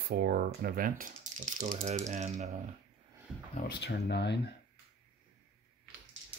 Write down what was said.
For an event. Let's go ahead and now it's turn 9.